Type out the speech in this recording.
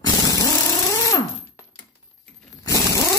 (no speech)